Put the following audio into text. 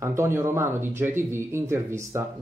Antonio Romano di JTV intervista.